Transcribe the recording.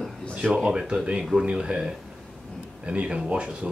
Sure, all better. Then you grow new hair, and then you can wash also.